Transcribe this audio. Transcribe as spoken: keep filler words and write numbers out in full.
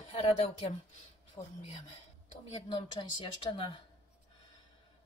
Radełkiem formujemy tą jedną część jeszcze na